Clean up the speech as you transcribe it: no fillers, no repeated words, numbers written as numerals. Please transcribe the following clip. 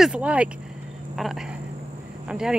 Is like, I'm doubting.